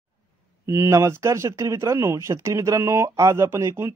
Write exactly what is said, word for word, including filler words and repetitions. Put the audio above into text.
नमस्कार शेतकरी मित्रांनो. शेतकरी मित्रांनो, आज आपण एकूण.